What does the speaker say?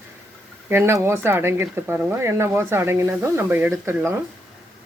எண்ணெய் ஓசை அடங்கிடுத்து பாருங்க. எண்ணெய் ஓசை அடங்கினதும் நம்ம எடுத்துடலாம்.